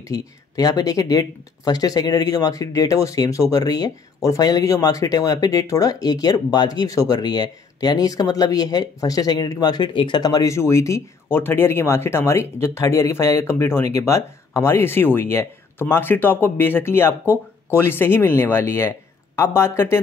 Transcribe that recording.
थी। तो यहाँ पे देखिए date first year second year की जो मार्कशीट डेट है वो सेम शो कर रही है और फाइनल की जो मार्कशीट है वो यहाँ पे डेट थोड़ा एक ईयर बाद की शो कर रही है। तो यानी इसका मतलब ये है first year second year की मार्कशीट एक साथ हमारी इशू हुई थी और थर्ड ईयर की मार्कशीट हमारी जो थर्ड ईयर की final year complete होने के बाद हमारी इशू हुई है। तो मार्कशीट तो आपको बेसिकली आपको कॉलेज से ही मिलने वाली है। अब बात करते हैं।